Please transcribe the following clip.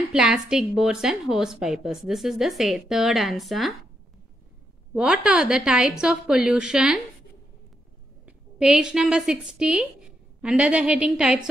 Plastic boards and hosepipes. This is the third answer. What are the types of pollution? Page number 60. Under the heading types